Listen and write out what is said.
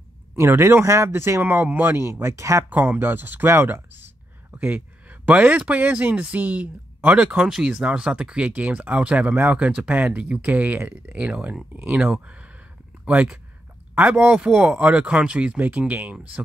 You know, they don't have the same amount of money like Capcom does or Square does. Okay, but it is pretty interesting to see other countries now start to create games outside of America and Japan, the UK, you know, and, you know, like, I'm all for other countries making games.